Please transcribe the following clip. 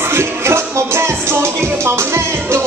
Cut my mask on, getting my mad on.